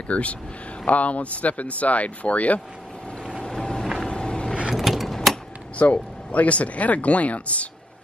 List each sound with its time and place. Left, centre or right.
0.1 s speech: left
3.4 s vehicle: left
3.8 s vehicle: centre
4.1 s vehicle: left
4.7 s a sound: centre
5.8 s speech: left